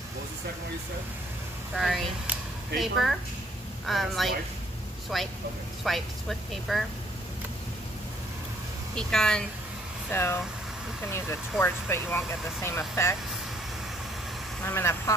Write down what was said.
What was the second one you said? Sorry. Paper. Like swipe. Okay. Swipes with paper. Heat gun. So you can use a torch, but you won't get the same effects. I'm going to pop.